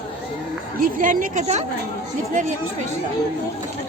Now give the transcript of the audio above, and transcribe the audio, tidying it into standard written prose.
Lifler ne kadar? Lifler 75 lira.